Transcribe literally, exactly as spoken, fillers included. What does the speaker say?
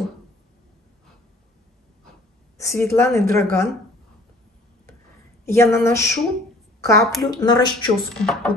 Светланы Драган я наношу каплю на расческу. Вот.